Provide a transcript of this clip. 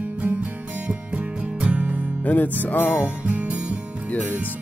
And it's all, yeah, it's